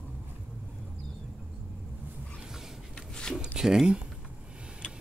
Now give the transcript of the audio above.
Okay.